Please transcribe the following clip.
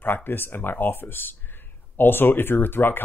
practice and my office. Also, if you're throughout